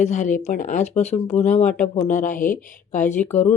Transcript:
झाले, पण आजपासून पुन्हा वाटप होणार आहे, काळजी करू.